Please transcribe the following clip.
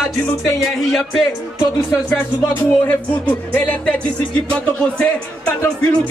Não tem RAP, todos os seus versos logo eu refuto. Ele até disse que plantou você, tá tranquilo.